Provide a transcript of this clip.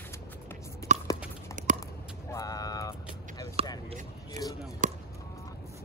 Wow. I was trying to be cute.